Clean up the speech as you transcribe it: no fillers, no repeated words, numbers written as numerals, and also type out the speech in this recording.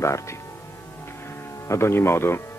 Darti. Ad ogni modo,